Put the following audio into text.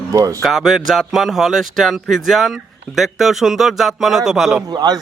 বয়স। গাবের জাতমান হলস্টাইন ফ্রিজিয়ান, দেখতেও সুন্দর, জাতমানও তো ভালো। আজ।